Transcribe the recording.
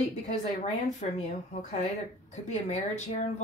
Because they ran from you, okay? There could be a marriage here involved.